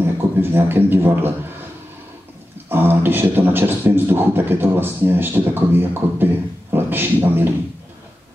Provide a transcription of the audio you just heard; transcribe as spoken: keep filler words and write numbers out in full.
Jakoby v nějakém divadle. A když je to na čerstvém vzduchu, tak je to vlastně ještě takový jakoby lepší a milý.